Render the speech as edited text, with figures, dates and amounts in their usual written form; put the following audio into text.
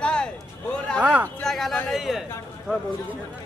हाँ। गाना नहीं है। थोड़ा बोल दीजिए।